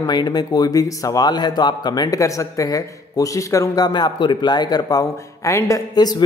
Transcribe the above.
Mind में कोई भी सवाल है तो आप कमेंट कर सकते हैं, कोशिश करूंगा मैं आपको रिप्लाई कर पाऊं। एंड इस